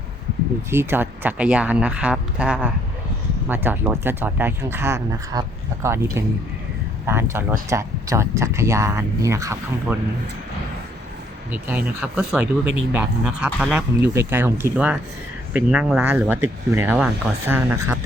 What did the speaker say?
มีที่จอดจักรยานนะครับ ถ้า มาจอดรถก็จอดได้ข้างๆนะครับ แล้วก็อันนี้เป็น ลานจอดรถจอดจักรยานนี่นะครับ ข้างบน ไกลๆนะครับ ก็สวยดูเป็นอีกแบบนึงนะครับ ตอนแรกผมอยู่ไกลๆผมคิดว่าเป็นนั่งร้านหรือว่าตึกอยู่ในระหว่างก่อสร้างนะครับ